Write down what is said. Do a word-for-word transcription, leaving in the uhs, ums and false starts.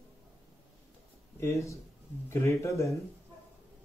Is greater than.